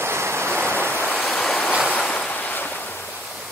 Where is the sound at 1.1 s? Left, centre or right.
Centre; by 2.6 s left.